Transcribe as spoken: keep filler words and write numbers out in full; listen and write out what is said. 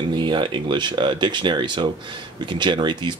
In the uh, English uh, dictionary, so we can generate these.